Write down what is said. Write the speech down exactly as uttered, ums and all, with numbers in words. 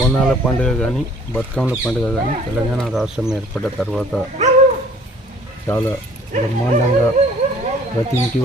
బోనాల పండుగ కానీ, బతుకమ్మల పండుగ కానీ తెలంగాణ రాష్ట్రం ఏర్పడ్డ తర్వాత చాలా బ్రహ్మాండంగా ప్రతి ఇంటి.